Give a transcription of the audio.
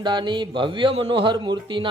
ભવ્ય મનોહર મૂર્તિના.